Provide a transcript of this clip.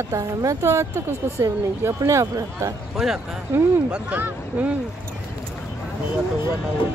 आता है, मैं तो आज तक उसको सेव नहीं किया, अपने आप रहता है। हो जाता है। बंद कर दो। हुआ तो हुआ, ना हुआ।